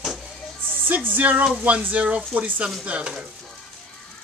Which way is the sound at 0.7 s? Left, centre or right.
Right.